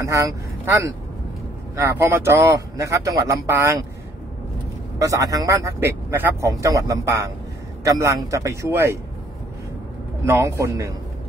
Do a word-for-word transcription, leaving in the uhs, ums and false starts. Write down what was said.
ทางท่านพมจนะครับ จังหวัดลำปาง ประสานทางบ้านพักเด็กนะครับ ของจังหวัดลำปางกำลังจะไปช่วย น้องคนหนึ่ง